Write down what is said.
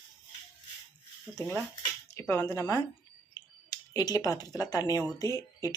பார்த்தீங்களா? இப்போ வந்து நம்ம இட்லி பாத்திரத்தில் தண்ணியை ஊற்றி இட்லி.